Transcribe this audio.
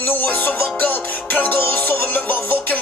Noe som var galt. Prøvde å sove, men var våken.